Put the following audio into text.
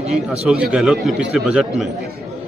जी अशोक जी गहलोत ने पिछले बजट में।